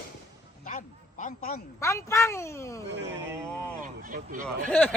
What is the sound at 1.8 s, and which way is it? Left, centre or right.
Speech, centre.